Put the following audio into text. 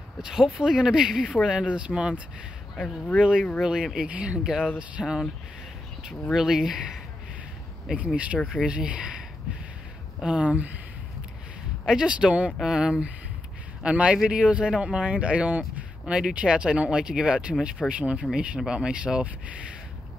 It's hopefully going to be before the end of this month. I really, really am aching to get out of this town. It's really making me stir crazy. I just don't, on my videos, I don't mind. I don't, when I do chats, I don't like to give out too much personal information about myself.